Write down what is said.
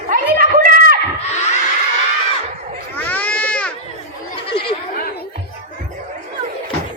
ભાંગી નાખું ને.